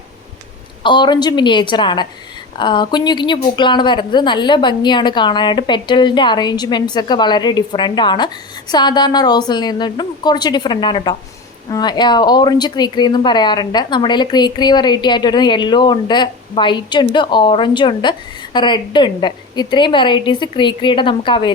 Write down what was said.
Orange മിനിയേച്ചറാണ്. കുഞ്ഞു കുഞ്ഞു പൂക്കളാണ് വരുന്നത്. നല്ല ഭംഗിയാണ് കാണാനായിട്ട്. പെറ്റലിന്റെ അറേഞ്ച്മെൻറ്റ്സ് ഒക്കെ വളരെ ഡിഫറെന്റ് ആണ്. സാധാരണ റോസിൽ നിന്നിട്ടും കുറച്ച് ഡിഫറെന്റ് ആണ് കേട്ടോ. ഓറഞ്ച് ക്രീക്രി എന്നും പറയാറുണ്ട്. നമ്മുടെ കയ്യിൽ ക്രീക്രി വെറൈറ്റി ആയിട്ട് വരുന്ന യെല്ലോ ഉണ്ട്, വൈറ്റ് ഉണ്ട്, ഓറഞ്ച് ഉണ്ട്, റെഡ് ഉണ്ട്. ഇത്രയും വെറൈറ്റീസ് ക്രീക്രിയുടെ നമുക്ക് അവൈലബിൾ.